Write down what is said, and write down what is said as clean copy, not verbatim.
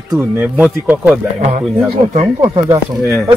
Tounen, bon ti kòkòday mwen kounye a. M kontan, m kontan gason.